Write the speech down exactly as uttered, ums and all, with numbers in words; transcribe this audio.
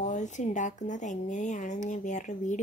Balls ഉണ്ടാക്കുന്നത് എങ്ങനെയാണെന്ന് ഞാൻ വേറൊരു വീഡിയോ.